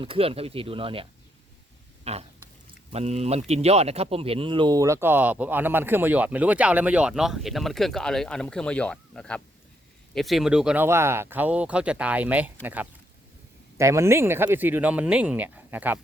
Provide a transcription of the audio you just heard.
เครื่องครับ FC ดูเนาะเนี่ย มันกินยอดนะครับ ผมเห็นรูแล้วก็ผมเอาน้ำมันเครื่องมาหยอดไม่รู้ว่าจะเอาอะไรมาหยอดเนาะเห็นน้ำมันเครื่องก็เอาเลยเอาน้ำมันเครื่องมาหยอดนะครับ FC มาดูกันเนาะว่าเขาจะตายไหมนะครับ แต่มันนิ่งนะครับ FC ดูเนาะมันนิ่งเนี่ยนะครับ